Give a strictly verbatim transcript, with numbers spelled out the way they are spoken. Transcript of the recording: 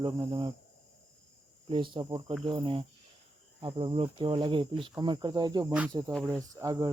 બ્લોગને તમે please support કરજો અને આપણો બ્લોગ કેવો લાગે પ્લીઝ કમેન્ટ કરતા રહેજો. બનશે તો આપણે આગળ.